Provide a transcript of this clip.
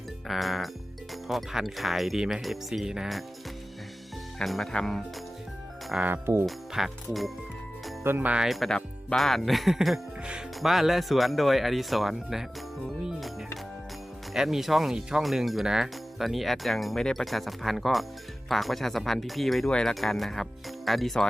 เพาะพันธุ์ขายดีไหม FC นะฮะ หันมาทำ ปลูกผักปลูก ต้นไม้ประดับบ้าน บ้านและสวนโดยอดิศรนะอุ้ยเนี่ย แอดมีช่องอีกช่องหนึ่งอยู่นะ ตอนนี้แอดยังไม่ได้ประชาสัมพันธ์ก็ฝากประชาสัมพันธ์พี่ๆไว้ด้วยแล้วกันนะครับอดิศร